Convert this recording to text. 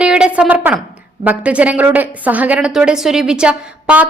സമർപ്പണം, ഭക്തജനങ്ങളുടെ സഹകരണത്തോടെ സ്വരൂപിച്ച.